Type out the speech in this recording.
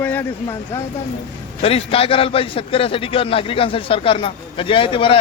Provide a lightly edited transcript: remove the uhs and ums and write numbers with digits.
तरी काय करायला पाहिजे शेतकऱ्यासाठी किंवा नागरिकांसाठी सरकारनं, का जे आहे ते बरं आहे?